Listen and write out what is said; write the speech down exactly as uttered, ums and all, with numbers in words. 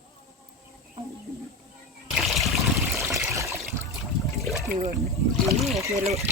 ఇదిగోండి, ఇది ఒక.